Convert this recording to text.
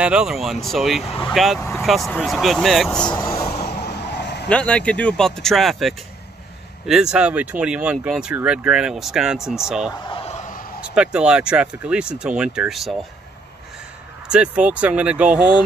That other one, so we got the customers a good mix. Nothing I could do about the traffic. It is Highway 21 going through Redgranite, Wisconsin, so expect a lot of traffic, at least until winter. So that's it, folks. I'm going to go home.